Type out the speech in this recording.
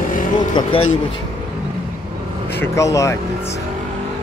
Вот какая-нибудь шоколадница.